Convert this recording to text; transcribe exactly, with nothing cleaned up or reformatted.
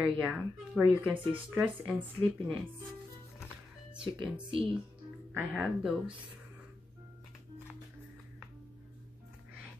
Area where you can see stress and sleepiness. As you can see, I have those.